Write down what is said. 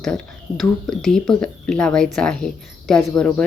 धूप दीप लावायचा आहे. त्याचबरोबर.